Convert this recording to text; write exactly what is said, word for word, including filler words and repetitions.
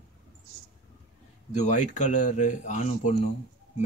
இது white colour ஆணும் பொண்ணும்.